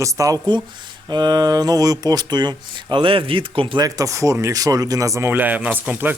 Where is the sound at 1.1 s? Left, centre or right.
Right.